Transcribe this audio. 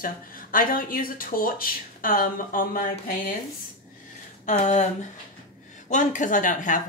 I don't use a torch on my paintings. One, because I don't have